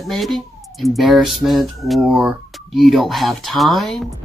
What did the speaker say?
Maybe? Embarrassment, or you don't have time.